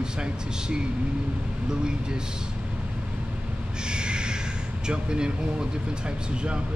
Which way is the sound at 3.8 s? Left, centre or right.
Centre.